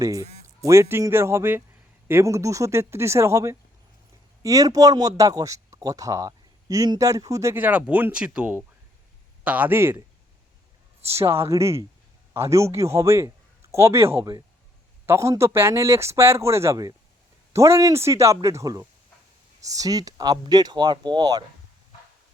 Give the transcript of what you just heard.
ওয়েটিংদের হবে এবং 233-এর হবে। এরপর মোদ্দা কথা, ইন্টারভিউ থেকে যারা বঞ্চিত তাদের চাকরি আদৌ কি হবে, কবে হবে? তখন তো প্যানেল এক্সপায়ার করে যাবে। ধরে নিন সিট আপডেট হলো, সিট আপডেট হওয়ার পর।